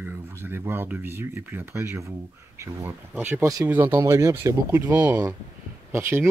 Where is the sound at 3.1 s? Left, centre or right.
Right.